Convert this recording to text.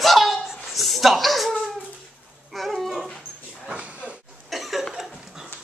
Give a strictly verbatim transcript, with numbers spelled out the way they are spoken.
Stop it!